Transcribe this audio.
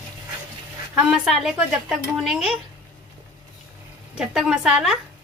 हम मसाले को जब तक भूनेंगे जब तक मसाला।